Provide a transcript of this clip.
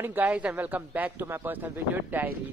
Morning guys and welcome back to my personal video diary.